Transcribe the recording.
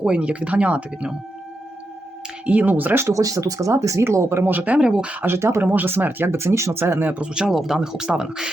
Як відганяти від нього. І, ну, зрештою, хочеться тут сказати: світло переможе темряву, а життя переможе смерть, як би цинічно це не прозвучало в даних обставинах.